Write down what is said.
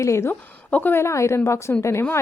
లేదు. ఒకవేళ iron box ఉంటేనేమో.